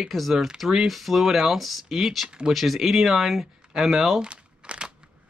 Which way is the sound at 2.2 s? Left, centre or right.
Right.